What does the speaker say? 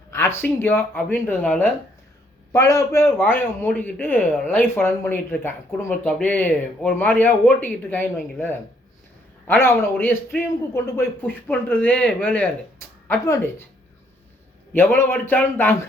அசிங்கம் அப்படின்றதுனால பல பேர் வாயை மூடிக்கிட்டு லைஃப் ரன் பண்ணிகிட்டு இருக்கான். குடும்பத்தை அப்படியே ஒரு மாதிரியாக ஓட்டிக்கிட்டு இருக்காங்கன்னு வைங்களேன். ஆனால் அவனை ஒரு எக்ஸ்ட்ரீமுக்கு கொண்டு போய் புஷ் பண்ணுறதே வேலையாக இருக்குது. அட்வான்டேஜ் எவ்வளோ அடித்தாலும் தாங்க.